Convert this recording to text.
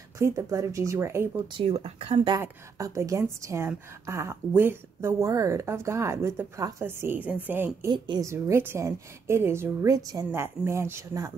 Plead the blood of Jesus. You are able to come back up against him with the word of God, with the prophecies, and saying, it is written, it is written that man shall not